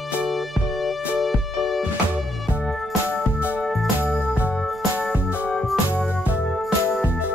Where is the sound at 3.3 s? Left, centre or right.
Right.